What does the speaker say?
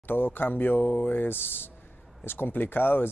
Todo cambio es complicado, es